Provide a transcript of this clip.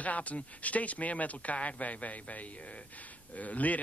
Praten steeds meer met elkaar. Wij leren.